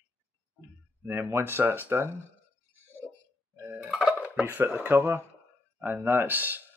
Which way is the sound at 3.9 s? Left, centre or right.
Centre.